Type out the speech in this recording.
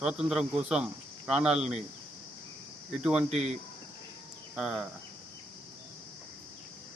స్వాతంత్రం కోసం ప్రాణాలని ఎటువంటి.